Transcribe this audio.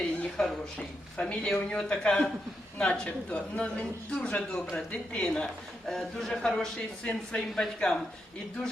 Нехороший. Фамілія у нього така, начебто, ну він дуже добра дитина, дуже хороший син своїм батькам і дуже.